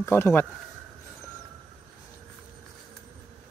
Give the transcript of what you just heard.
Có thu hoạch.